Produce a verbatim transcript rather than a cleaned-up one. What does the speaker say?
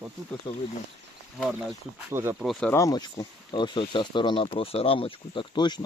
Отут ось видно гарно, ось тут теж просе рамочку. Ось ця сторона просе рамочку, так точно.